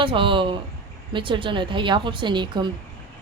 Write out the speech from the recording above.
그래서 며칠 전에 다 야곱센이 그.